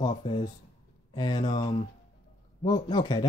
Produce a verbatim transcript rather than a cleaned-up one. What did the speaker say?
Office, and um, well, okay.